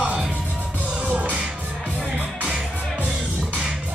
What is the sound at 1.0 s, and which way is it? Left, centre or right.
Music, right.